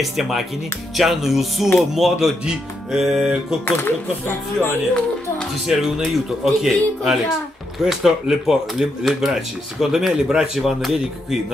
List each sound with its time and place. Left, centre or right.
0.0 s speech: centre
3.6 s speech: left
5.7 s speech: centre